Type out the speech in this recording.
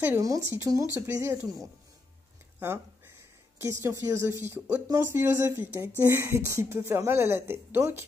Le monde si tout le monde se plaisait à tout le monde? Hein? Question philosophique, hautement philosophique, hein, qui peut faire mal à la tête. Donc,